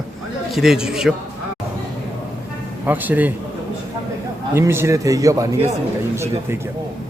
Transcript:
기대해 주십시오. 확실히 임실의 대기업 아니겠습니까? 임실의 대기업.